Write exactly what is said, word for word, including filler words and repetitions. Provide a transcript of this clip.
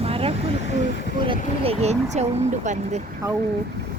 ಮರಕುಲು ಪೂರ ತೂಲೆಗೆ ಎಂಚ ಉಂಡು ಪಂದ್ ಅವು.